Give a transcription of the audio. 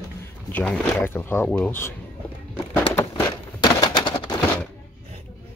Giant pack of Hot Wheels.